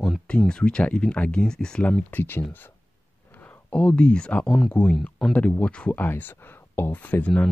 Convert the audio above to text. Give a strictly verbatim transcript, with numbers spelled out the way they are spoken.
On things which are even against Islamic teachings. All these are ongoing under the watchful eyes of Ferdinand.